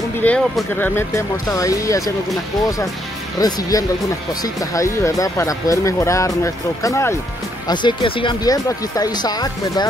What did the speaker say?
Un video porque realmente hemos estado ahí haciendo algunas cosas, recibiendo algunas cositas ahí, ¿verdad? Para poder mejorar nuestro canal. Así que sigan viendo, aquí está Isaac, ¿verdad?